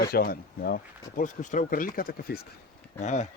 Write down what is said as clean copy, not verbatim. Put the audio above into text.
Johan. Ja. Po polsku Straukarlika taka fisk. Aha.